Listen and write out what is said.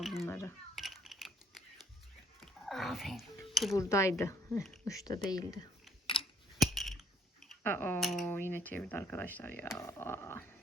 Bunları. Aferin. Bu buradaydı. Heh, uçta değildi. Aa, yine çevirdi arkadaşlar ya.